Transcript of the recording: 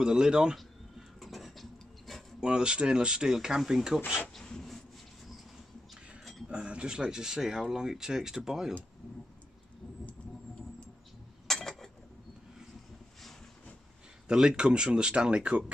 With a lid on, one of the stainless steel camping cups. I'd just like to see how long it takes to boil. The lid comes from the Stanley Cup.